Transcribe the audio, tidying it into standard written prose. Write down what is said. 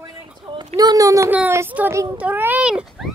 No, no, no, no, it's starting to rain.